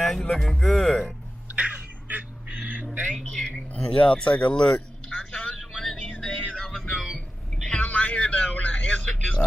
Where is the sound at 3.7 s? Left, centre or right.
Left.